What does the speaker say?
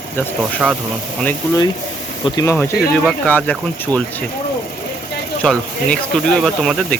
Just অসাধারণ। অনেকগুলোই প্রতিমা হয়েছে, যদিও বা কাজ এখন চলছে। চলো নেক্সট স্টুডিও এবার তোমাদের দেখি।